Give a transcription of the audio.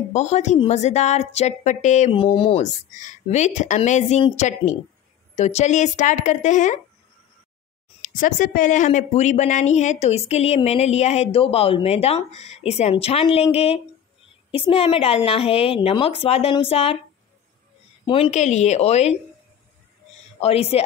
बहुत ही मज़ेदार चटपटे momos with amazing चटनी। तो चलिए स्टार्ट करते हैं। सबसे पहले हमें पूरी बनानी है, तो इसके लिए मैंने लिया है 2 बाउल मैदा। इसे हम छान लेंगे। इसमें हमें डालना है नमक स्वाद अनुसार, मोइन के लिए ऑयल, और इसे।